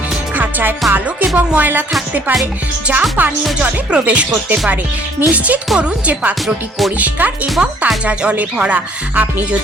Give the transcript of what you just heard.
খাঁচায় পালক এবং ময়লা থাকতে পারে, যা পানীয় জলে প্রবেশ করতে পারে। নিশ্চিত করুন যে পাত্রটি পরিষ্কার এবং তাজা জলে ভরা। আপনি যদি